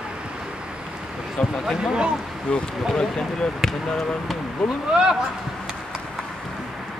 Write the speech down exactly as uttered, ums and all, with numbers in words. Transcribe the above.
Hakem var mı? Yok yok. Orada kendileri kendi aralarında oynuyor. Oğlum.